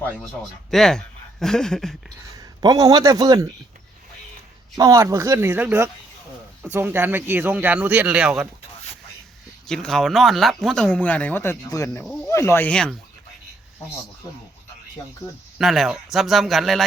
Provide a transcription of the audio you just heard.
ไปมื้อเช้านี่ เด้ ผมก็หัวแต่ฟื้น มาฮอดเมื่อคืนนี่ดึกๆ ส่งจานเมื่อกี้ ส่งจานอุเทนแล้วก็กินข้าวนอนหลับ หัวแต่หูเมื่อนี่ หัวแต่ฟื้นนี่ โอ้ย ลอยแฮง มาฮอดเมื่อคืนนี่ เที่ยงคืน นั่นแหล้ว ซ้ำๆ กัน ไล